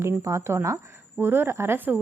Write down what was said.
அப்படின்னு பார்த்தோன்னா, ஒரு ஒரு அரசு.